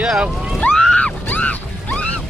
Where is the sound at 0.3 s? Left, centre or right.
Centre.